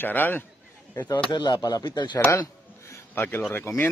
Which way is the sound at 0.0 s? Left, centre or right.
Left.